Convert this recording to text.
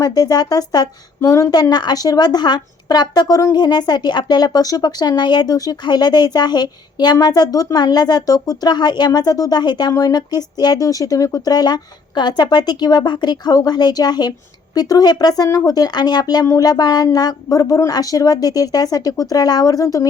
मध्ये जात असतात, म्हणून त्यांना आशीर्वाद हा प्राप्त करून घेण्यासाठी आपल्याला पशुपक्ष्यांना या दिवशी खायला द्यायचा आहे. यमाचा दूत मानला जातो. कुत्रा हा यमाचा दूत आहे, त्यामुळे नक्कीच या दिवशी तुम्ही कुत्र्याला चपाती किंवा भाकरी खाऊ घालायची आहे. पितृ हे प्रसन्न होतील आणि आपल्या मुलाबाळांना भरभरून आशीर्वाद देतील. त्यासाठी कुत्र्याला आवर्जून तुम्ही.